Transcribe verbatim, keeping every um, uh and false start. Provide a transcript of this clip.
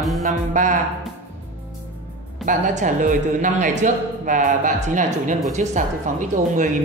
Năm ba. Bạn đã trả lời từ năm ngày trước và bạn chính là chủ nhân của chiếc sạc dự phòng ích ô mười nghìn.